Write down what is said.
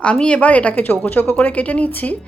আমি এবার এটাকে চৌকো চৌকো করে কেটে নিচ্ছি।